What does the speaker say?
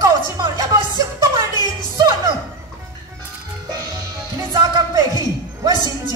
到这马也无适当的人选了。今日早工爬起，我心情。